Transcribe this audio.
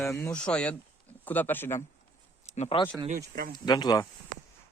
Ну що, я куди перший йдем? Направо чи наліво, чи прямо? Йдемо туди.